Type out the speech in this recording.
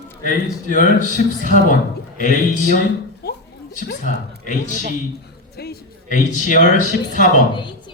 H열 14번. A열 14. H열 14번.